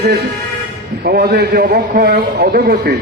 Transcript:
সমাজের যে অবক্ষয় অধোগতি।